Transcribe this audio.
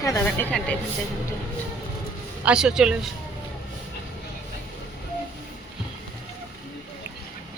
হ্যাঁ দাদা, এখানটা এখানটা এখানটা, আসো, চলে এসো।